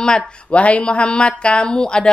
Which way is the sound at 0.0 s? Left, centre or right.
Left.